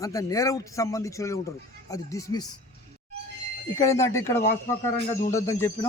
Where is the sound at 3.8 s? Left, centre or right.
Centre.